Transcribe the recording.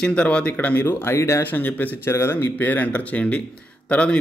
ఇచ్చిన తర్వాత ఇక్కడ మీరు I dash అని చెప్పేసి ఇచ్చారు కదా, మీ పేరు ఎంటర్ చేయండి. తర్వాత మీ